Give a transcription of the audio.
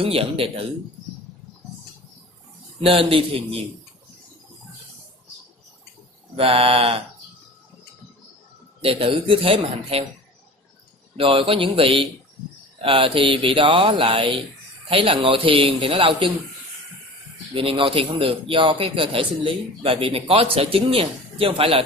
Hướng dẫn đệ tử nên đi thiền nhiều, và đệ tử cứ thế mà hành theo. Rồi có những vị thì vị đó lại thấy là ngồi thiền thì nó đau chân, vị này ngồi thiền không được do cái cơ thể sinh lý, và vị này có sở chứng nha, chứ không phải là.